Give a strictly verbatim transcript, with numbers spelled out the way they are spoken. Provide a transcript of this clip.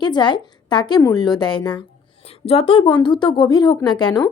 যায় তাকে মূল্য দেয় না। যতই বন্ধুত্ব গভীর হোক না কেন।